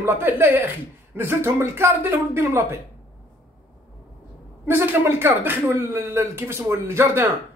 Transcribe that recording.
L'appel. لا يا أخي، نزلتهم من ال car، دير لهم l'appel. نزلت لهم من ال car، دخلوا كيف اسمه ال jardin.